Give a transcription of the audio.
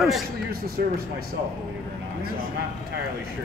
I actually used the service myself, believe it or not, so I'm not entirely sure.